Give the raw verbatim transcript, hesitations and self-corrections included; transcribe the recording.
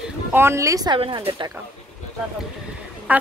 Only seven hundred টাকা।